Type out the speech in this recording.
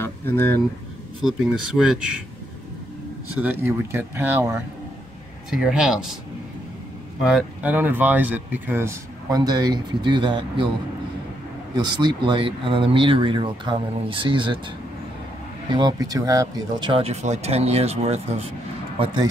And then flipping the switch so that you would get power to your house. But I don't advise it, because one day if you do that, you'll sleep late, and then the meter reader will come, and when he sees it, he won't be too happy. They'll charge you for like 10 years worth of what they